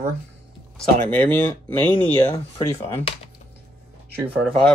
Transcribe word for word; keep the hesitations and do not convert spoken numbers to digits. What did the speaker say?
Sonic Mania, Mania, pretty fun. Street Fighter five.